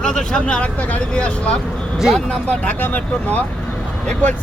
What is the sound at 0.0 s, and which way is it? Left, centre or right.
Speech, centre.